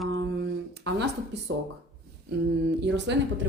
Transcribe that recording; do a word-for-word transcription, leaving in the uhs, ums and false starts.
А в нас тут пісок. І рослини потребують.